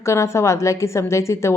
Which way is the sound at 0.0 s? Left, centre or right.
Left.